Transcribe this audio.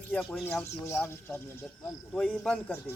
જગ્યા કોઈની આવતી હોય આ વિસ્તારની અંદર તો એ બંધ કરી દે.